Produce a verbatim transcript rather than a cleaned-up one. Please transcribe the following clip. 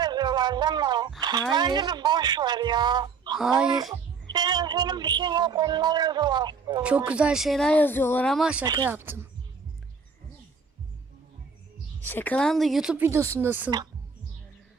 Yazıyorlar değil mi? Hayır. Bence bir boş ver ya. Hayır. Senin, senin bir şey yok, onlar yazıyorlar. Çok güzel şeyler yazıyorlar ama şaka yaptım. Şakalandı, YouTube videosundasın.